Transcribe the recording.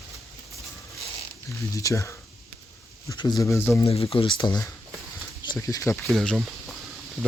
Jak widzicie, już przez bezdomnych wykorzystane. Jeszcze jakieś klapki leżą.